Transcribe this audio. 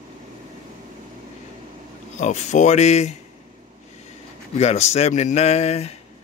A 40. We got a 79.